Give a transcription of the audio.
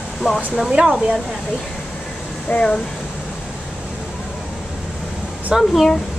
Lost, and then we'd all be unhappy. So I'm here.